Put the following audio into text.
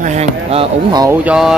Hàng ủng hộ cho.